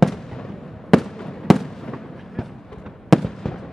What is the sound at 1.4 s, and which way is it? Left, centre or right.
Fireworks, centre.